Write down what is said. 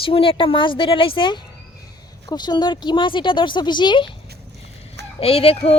পিসিমণি একটা মাছ ধরে লাইছে, খুব সুন্দর। কি মাছ এটা ধরছো পিসি? এই দেখো।